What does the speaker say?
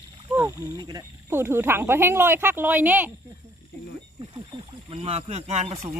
มุมนี้ก็ได้ ผู้ถือถังไปแห้งลอยคักลอยแน่ มันมาเพื่องานประสงค์